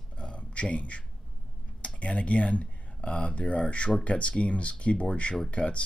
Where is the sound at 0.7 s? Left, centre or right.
Left.